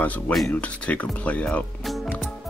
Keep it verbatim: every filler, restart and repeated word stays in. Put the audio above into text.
Wait, you just take a play out.